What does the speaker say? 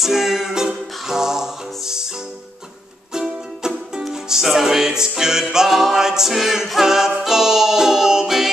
To pass. So it's goodbye to performing.